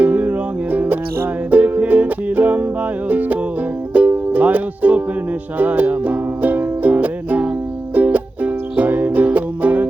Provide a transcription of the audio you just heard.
রঙের মেলায় দেখেছিলাম বায়োস্কোপ, বায়োস্কোপের নেশায় আমায় ছাড়ে না। চাইলে তোমার।